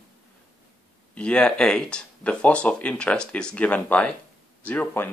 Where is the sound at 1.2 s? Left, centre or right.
Centre.